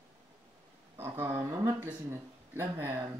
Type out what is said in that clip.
Aga ma mõtlesin, et lähme.